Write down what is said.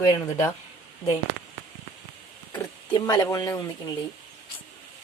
വരുന്നത് കേട്ടോ. ഇതേ കൃത്യം മല പോലെ നിൽക്കണില്ലേ.